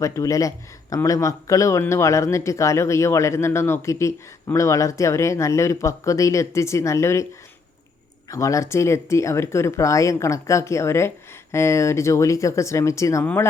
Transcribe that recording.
പറ്റൂലല്ലേ. നമ്മൾ മക്കൾ ഒന്ന് വളർന്നിട്ട് കാലോ കയ്യോ വളരുന്നുണ്ടോ നോക്കിയിട്ട് നമ്മൾ വളർത്തി അവരെ നല്ലൊരു പക്വതയിലെത്തിച്ച് നല്ലൊരു വളർച്ചയിലെത്തി അവർക്കൊരു പ്രായം കണക്കാക്കി അവരെ ഒരു ജോലിക്കൊക്കെ ശ്രമിച്ച് നമ്മൾ.